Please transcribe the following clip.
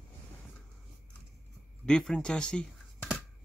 Different chassis.